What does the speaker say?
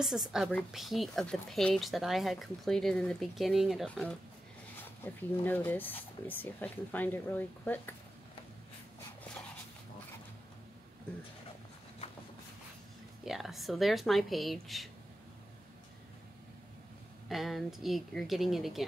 This is a repeat of the page that I had completed in the beginning. I don't know if you noticed. Let me see if I can find it really quick. Yeah, so there's my page. And you're getting it again.